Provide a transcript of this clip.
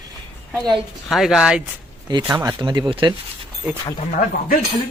Hi guys. Hi guys. ए थांब, आतमध्ये बघ, चल. ए थांब थांब, मला गॉगल घालून.